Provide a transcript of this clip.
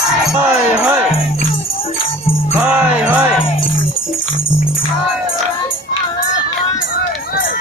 Hoi, hoi. Hoi, hoi.